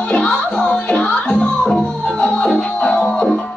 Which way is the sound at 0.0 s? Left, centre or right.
Centre.